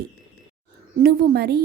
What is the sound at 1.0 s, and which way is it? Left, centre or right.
Speech, right.